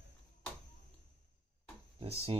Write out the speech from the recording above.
The